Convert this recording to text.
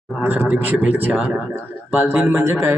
हार्दिक शुभेच्छा. बालदिन म्हणजे काय?